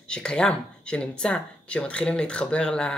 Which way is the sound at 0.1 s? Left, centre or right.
Centre.